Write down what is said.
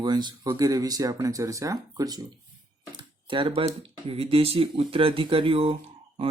વંશ વગેરે વિશે આપણે ચર્ચા કરશું. ત્યારબાદ વિદેશી ઉત્તરાધિકારીઓ.